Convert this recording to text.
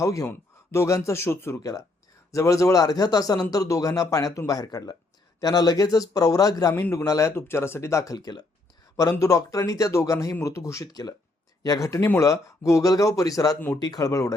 धाव घेऊन दोघांचा शोध सुरू केला. जवळजवळ अर्ध्या तासानंतर दोघांना पाण्यातून बाहेर काढलं. त्यांना लगेचच प्रवरा ग्रामीण रुग्णालयात उपचारासाठी दाखल केलं, परंतु डॉक्टरांनी त्या दोघांनाही मृत घोषित केलं. या घटनेमुळं गोगलगाव परिसरात मोठी खळबळ उडाली.